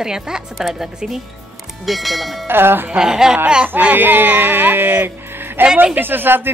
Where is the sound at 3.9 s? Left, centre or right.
Right.